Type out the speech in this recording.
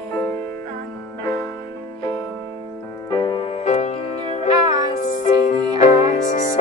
Run, run. In your eyes, I see the eyes of